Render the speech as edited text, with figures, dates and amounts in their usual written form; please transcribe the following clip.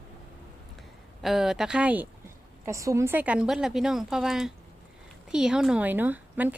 ตะไคร้ กะสุมใส่กันเบิดละพี่น้อง เพราะว่าที่เฮาน้อยเนาะ มัน